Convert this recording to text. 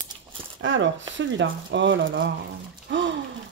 Alors, celui-là. Oh là là. Oh.